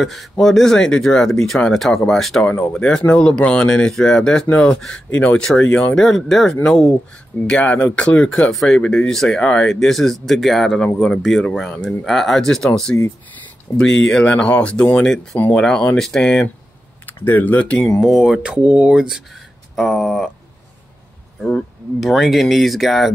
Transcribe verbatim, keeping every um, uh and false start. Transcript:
Well, this ain't the draft to be trying to talk about starting over. There's no LeBron in this draft. There's no, you know, Trae Young. There, there's no guy, no clear-cut favorite that you say, all right, this is the guy that I'm gonna build around. And I, I just don't see the Atlanta Hawks doing it. From what I understand, they're looking more towards uh, bringing these guys